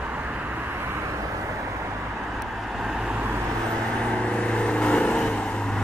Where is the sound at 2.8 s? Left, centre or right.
Centre.